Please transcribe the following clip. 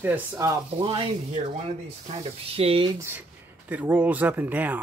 This blind here, one of these kind of shades that rolls up and down.